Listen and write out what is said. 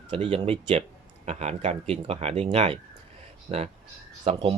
ตอนนี้ยังไม่เจ็บอาหารการกินก็หาได้ง่าย นะ สังคม